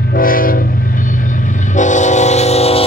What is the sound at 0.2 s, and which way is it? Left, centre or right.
Train, left.